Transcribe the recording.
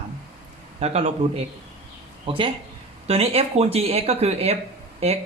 3 แล้วก็ลบ root x โอเค ตัวนี้ f คูณ gx ก็คือ f x.